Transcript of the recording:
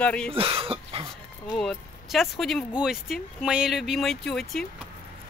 Есть. Вот. Сейчас сходим в гости к моей любимой тете.